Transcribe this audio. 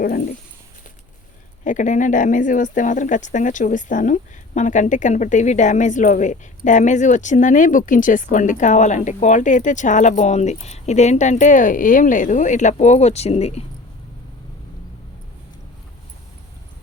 చూడండి, ఎక్కడైనా డ్యామేజ్ వస్తే మాత్రం ఖచ్చితంగా చూపిస్తాను. మన కంటికి కనపడితే ఇవి డ్యామేజ్లో అవే. డ్యామేజ్ వచ్చిందనే బుకింగ్ చేసుకోండి కావాలంటే. క్వాలిటీ అయితే చాలా బాగుంది. ఇదేంటంటే ఏం లేదు, ఇట్లా పోగు వచ్చింది.